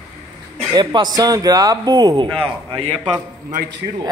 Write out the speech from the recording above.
É pra sangrar, burro. Não, aí é pra nós tirou.